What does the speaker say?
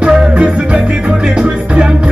This is make it to the Christian.